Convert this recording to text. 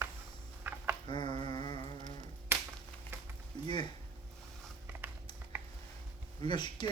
이게 우리가 쉽게.